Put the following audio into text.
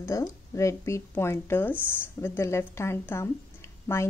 The red bead pointers with the left hand thumb. My